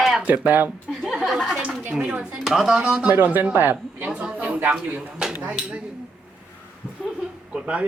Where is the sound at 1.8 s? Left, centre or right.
Right.